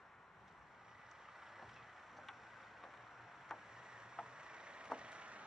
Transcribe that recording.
(no speech)